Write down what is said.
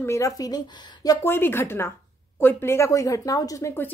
मेरा फीलिंग, या कोई भी घटना, कोई प्ले का कोई घटना हो जिसमें किसी।